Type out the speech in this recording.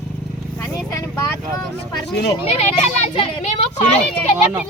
కనీసానికి bathroom permission మేము ఎటు వెళ్ళాలి సార్? మేము కాలేజీకి వెళ్ళే.